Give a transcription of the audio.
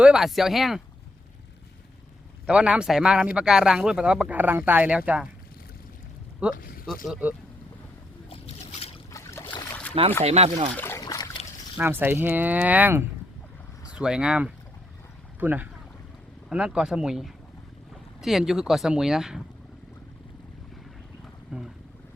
ยหวาดเสียวแห้ง แต่ว่าน้ำใสมากนะมีปะการังด้วยแต่ว่าปะการังตายแล้วจ้า เออเออเออเออ น้ำใสมากพี่น้อง น้ำใสแห้ง สวยงาม พูดนะ อันนั้นเกาะสมุย ที่เห็นอยู่คือเกาะสมุยนะ